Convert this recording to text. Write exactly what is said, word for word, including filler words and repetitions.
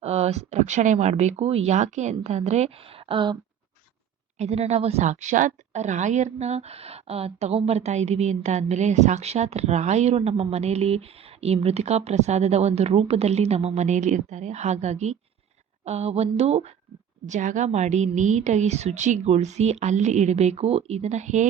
ರಕ್ಷಣೆ ಮಾಡಬೇಕು. ಯಾಕೆ ಅಂತಂದರೆ ಇದನ್ನು ನಾವು ಸಾಕ್ಷಾತ್ ರಾಯರನ್ನ ತಗೊಂಬರ್ತಾ ಇದ್ದೀವಿ ಅಂತ ಅಂದಮೇಲೆ ಸಾಕ್ಷಾತ್ ರಾಯರು ನಮ್ಮ ಮನೆಯಲ್ಲಿ ಈ ಮೃತ್ತಿಕಾ ಪ್ರಸಾದದ ಒಂದು ರೂಪದಲ್ಲಿ ನಮ್ಮ ಮನೆಯಲ್ಲಿ ಇರ್ತಾರೆ. ಹಾಗಾಗಿ ಒಂದು ಜಾಗ ಮಾಡಿ ನೀಟಾಗಿ ಶುಚಿಗೊಳಿಸಿ ಅಲ್ಲಿ ಇಡಬೇಕು. ಇದನ್ನು ಹೇಗೆ.